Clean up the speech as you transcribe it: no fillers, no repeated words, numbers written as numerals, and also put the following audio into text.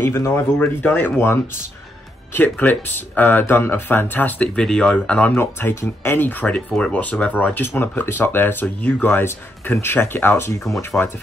Even though I've already done it once, KipClips done a fantastic video, and I'm not taking any credit for it whatsoever. I just want to put this up there so you guys can check it out, so you can watch Fighter.